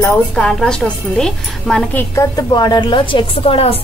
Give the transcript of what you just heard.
Blouse contrast వస్తుంది మనకి. Ikat border లో చెక్స్ కూడా వస్తుంది.